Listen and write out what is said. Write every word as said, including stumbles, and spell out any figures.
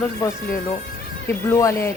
बसलेलो. हे ब्लूवाले आहेत.